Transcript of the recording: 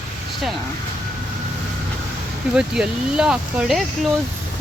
ಇಷ್ಟನಾ? ಇವತ್ತು ಎಲ್ಲ ಕಡೆ ಕ್ಲೋಸ್.